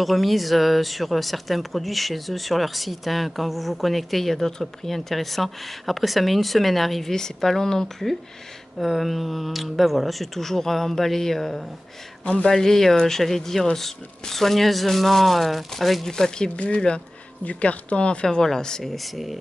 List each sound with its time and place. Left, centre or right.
0.0 s speech: centre
16.1 s speech: centre
16.5 s speech: left
18.2 s speech: centre
18.9 s speech: centre